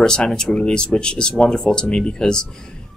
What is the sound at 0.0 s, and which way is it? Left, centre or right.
Speech, centre.